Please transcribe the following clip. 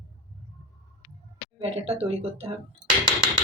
ব্যাটারটা তৈরি করতে হবে।